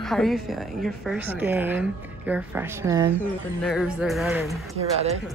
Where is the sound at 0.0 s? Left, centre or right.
Centre.